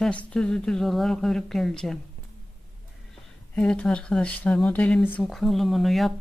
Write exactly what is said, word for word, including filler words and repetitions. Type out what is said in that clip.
Ters düzü düz olarak örüp geleceğim. Evet arkadaşlar, modelimizin kurulumunu yaptık.